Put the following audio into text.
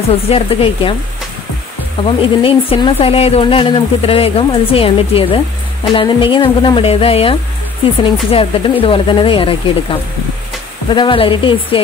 Sauce ചേർത്ത് കഴിക്കാം. അപ്പം ഇതിന്റെ ഇൻസ്റ്റന്റ് മസാല ആയതുകൊണ്ടാണ് നമുക്ക് ഇത്ര വേഗം അത് ചെയ്യാൻ പറ്റിയത്. അല്ലാന്നുണ്ടെങ്കിൽ നമുക്ക് നമ്മുടേതായ സീസണിങ്സ് ചേർത്തിട്ടും ഇതുപോലെ തന്നെ തയ്യാറാക്കിയെടുക്കാം. അപ്പോൾ ഇത് വളരെ ടേസ്റ്റി.